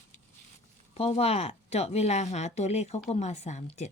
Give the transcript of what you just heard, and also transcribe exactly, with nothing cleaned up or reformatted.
เพราะว่าเจาะเวลาหาตัวเลขเขาก็มาสามเจ็ด